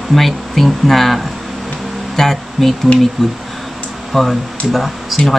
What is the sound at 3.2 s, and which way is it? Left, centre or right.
Speech, centre.